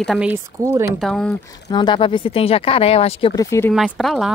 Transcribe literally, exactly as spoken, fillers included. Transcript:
Tá meio escura, então não dá pra ver se tem jacaré. Eu acho que eu prefiro ir mais pra lá.